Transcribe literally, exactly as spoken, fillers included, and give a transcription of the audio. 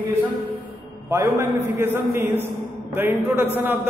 Biomagnification means the introduction of the